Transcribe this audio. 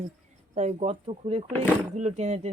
তাই গর্ত খুঁড়ে খুঁড়ে ইটগুলো টেনে টেনে।